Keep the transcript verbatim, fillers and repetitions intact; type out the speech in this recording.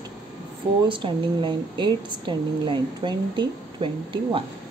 Four standing line eight standing line twenty twenty one.